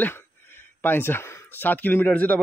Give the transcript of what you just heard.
पाइन्छ। 7 किलोमिटर चाहिँ।